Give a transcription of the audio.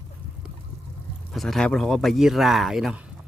ภาษาไทยเปิ้นฮ้องว่าใบยี่หร่าเนาะ